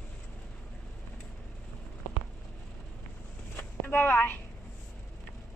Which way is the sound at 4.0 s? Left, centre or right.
Left.